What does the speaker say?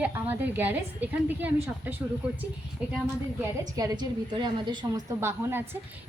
আমাদের গ্যারেজ, এখান থেকে আমি সবটা শুরু করছি। এটা আমাদের গ্যারেজ, গ্যারেজের ভিতরে আমাদের সমস্ত বাহন আছে।